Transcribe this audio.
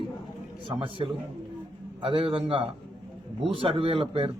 సమస్యలు, అదేవిధంగా భూ సర్వేల పేరు.